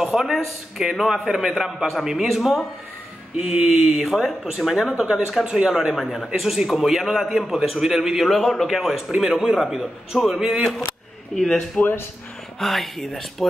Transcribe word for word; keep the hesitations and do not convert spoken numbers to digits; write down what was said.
Cojones que no hacerme trampas a mí mismo. Y, joder, pues si mañana toca descanso ya lo haré mañana. Eso sí, como ya no da tiempo de subir el vídeo luego, lo que hago es, primero, muy rápido, subo el vídeo y después... Ay, y después...